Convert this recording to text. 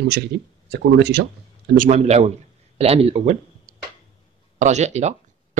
المشاهدين تكون نتيجة المجموعة من العوامل. العامل الأول راجع إلى.